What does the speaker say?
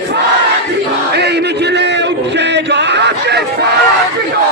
এই মিছিলে উঠছে ঝড়।